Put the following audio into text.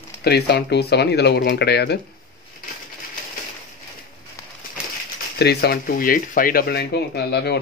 3727 இதில் உருவம் கிடையாது. 3728 599க்கு உங்களுக்கு நல்லாவே.